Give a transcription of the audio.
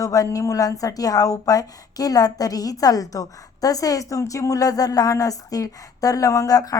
आजोबांनी मुलांसाठी हा उपाय केला तरीही चालतो. तसेच तुमची मुलं जर लहान असतील तर लवंगा.